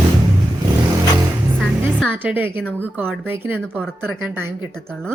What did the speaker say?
Sunday Saturday ഒക്കെ നമുക്ക് quad ബൈക്കിനെ ഒന്ന് പുറത്തിറക്കാൻ ടൈം കിട്ടത്തുള്ളൂ.